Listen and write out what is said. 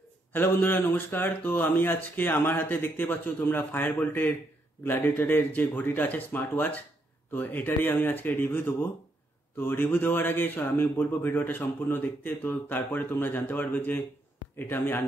Hello বন্ধুরা, নমস্কার। তো আমি আজকে আমার হাতে দেখতে পাচ্ছ তোমরা ফায়ারবোল্টের গ্ল্যাডিয়েটরের যে ঘড়িটা আছে স্মার্ট ওয়াচ, তো এটারই আমি আজকে রিভিউ দেবো। তো রিভিউ দেওয়ার আগে আমি বলবো ভিডিওটা সম্পূর্ণ দেখতে, তো তারপরে তোমরা জানতে পারবে যে এটা আমি।